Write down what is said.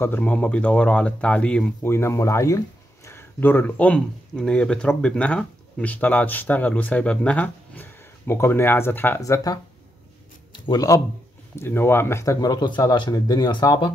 بقدر ما هم بيدوروا على التعليم وينموا العيل. دور الأم إن هي بتربي ابنها، مش طالعة تشتغل وسايبة ابنها، مقابل إن هي عايزة تحقق ذاتها. والأب إن هو محتاج مراته تساعده عشان الدنيا صعبة.